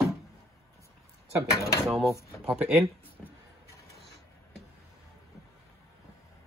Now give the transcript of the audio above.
Tamp it down as normal, pop it in.